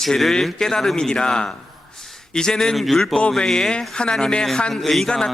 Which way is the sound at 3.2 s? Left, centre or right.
Centre.